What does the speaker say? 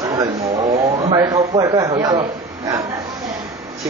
係我。唔係託付係都係佢個。啊。